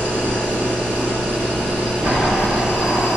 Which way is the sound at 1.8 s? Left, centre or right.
Centre.